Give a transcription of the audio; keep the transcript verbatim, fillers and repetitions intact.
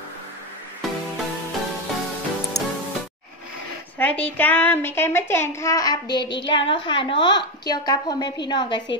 สวัสดีจ้าแม่ไก่มาแจ้งข่าวอัปเดตอีกแล้วเนาะค่ะเนาะเกี่ยวกับพ่อแม่พี่น้องเกษ